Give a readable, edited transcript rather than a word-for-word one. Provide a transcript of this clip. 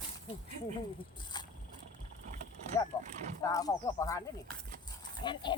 ญาติบอกตาเข้าเครื่องประหารได้นี่